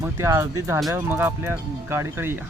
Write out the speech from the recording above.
मग ते अर्धी झालं, मग आपल्या गाडीकडे.